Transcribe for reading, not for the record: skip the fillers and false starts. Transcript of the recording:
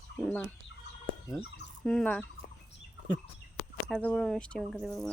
না। হ্যাঁ? না, এত বড় মিষ্টি আমি খেতে পারবো না।